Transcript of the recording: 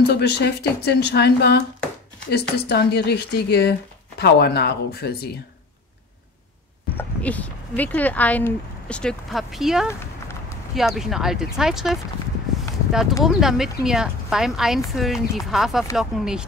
So beschäftigt sind, scheinbar ist es dann die richtige Powernahrung für sie. Ich wickel ein Stück Papier, hier habe ich eine alte Zeitschrift, da drum, damit mir beim Einfüllen die Haferflocken nicht